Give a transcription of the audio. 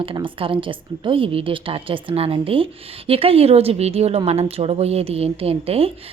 నమస్కారం చేసుకుంటూ ఈ వీడియో స్టార్ట్ చేస్తున్నానండి. ఇక ఈరోజు వీడియోలో మనం చూడబోయేది ఏంటి అంటే,